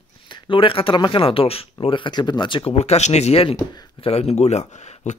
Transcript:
الوريقات راه ما كنهضروش، الوريقات اللي بغيت نعطيكم بال cachet ديالي كنعاود نقولها.